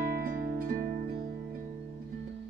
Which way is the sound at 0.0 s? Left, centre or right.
Right.